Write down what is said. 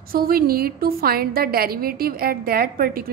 So we need to find the derivative at that particular